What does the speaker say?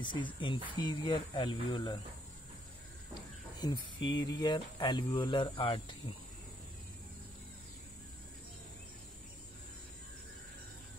This is inferior alveolar artery.